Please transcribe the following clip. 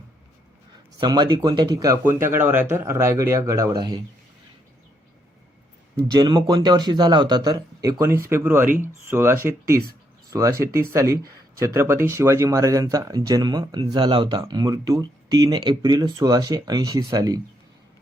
समाधी कोणत्या गडावर आहे? तर रायगड या गडावर आहे. जन्म कोणत्या वर्षी झाला होता? तर 19 फेब्रुवारी 1630, 1630 साली छत्रपती शिवाजी महाराजांचा जन्म झाला होता. मृत्यू 3 एप्रिल 1680 साली.